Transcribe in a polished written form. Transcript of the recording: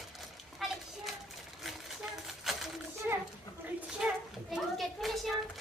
Allez, chien, chien, chien, chien, les croquettes pour les chiens.